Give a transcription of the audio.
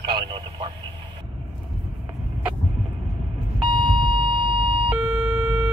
Colony North Apartments.